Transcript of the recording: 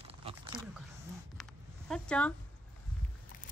土だからね。あっちゃん。